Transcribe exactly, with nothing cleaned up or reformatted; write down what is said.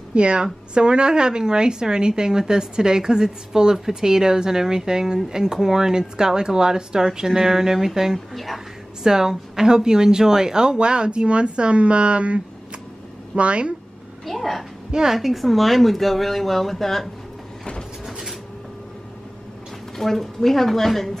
Yeah, so we're not having rice or anything with this today because it's full of potatoes and everything and, and corn. It's got like a lot of starch in there and everything. Yeah. So I hope you enjoy. Oh, wow. Do you want some um, lime? Yeah. Yeah, I think some lime would go really well with that. Or we have lemon.